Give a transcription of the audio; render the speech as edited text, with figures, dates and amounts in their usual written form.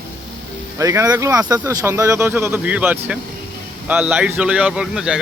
আর এখানে দেখলাম আস্তে আস্তে সন্ধ্যা যত হচ্ছে তত ভিড় বাড়ছে, আর লাইট জ্বলে যাওয়ার পর কিন্তু জায়গা।